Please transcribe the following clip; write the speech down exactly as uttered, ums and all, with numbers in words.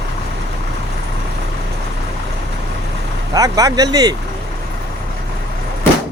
ભાગ ભાગ જલ્દી.